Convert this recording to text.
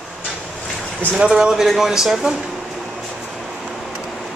Is another elevator going to serve them?